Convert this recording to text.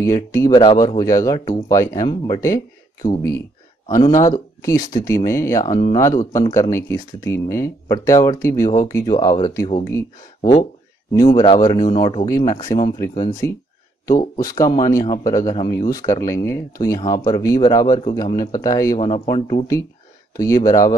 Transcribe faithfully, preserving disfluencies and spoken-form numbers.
ये T बराबर हो जाएगा to pi M बटे क्यू बी। अनुनाद की स्थिति में या अनुनाद उत्पन्न करने की स्थिति में प्रत्यावर्ती विभव की जो आवृत्ति होगी वो न्यू बराबर न्यू not होगी, मैक्सिमम फ्रीक्वेंसी। तो उसका मान यहाँ पर अगर हम यूज़ कर लेंगे तो यहाँ पर V बराबर, क्योंकि हमने पता है ये one upon two T, तो ये बराबर।